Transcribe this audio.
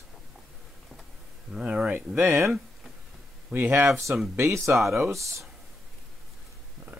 All right, then we have some base autos. All